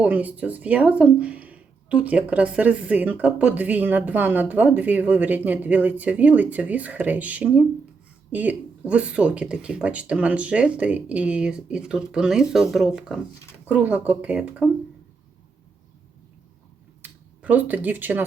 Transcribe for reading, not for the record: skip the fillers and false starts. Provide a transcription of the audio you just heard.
Повністю зв'язан. Тут якраз резинка подвійна 2 на 2, дві виворітні, дві лицьові, лицьові схрещені. І високі такі, бачите, манжети, і тут понизу обробка. Кругла кокетка. Просто дівчина.